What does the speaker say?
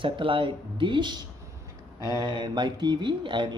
Satellite dish and MyTV, and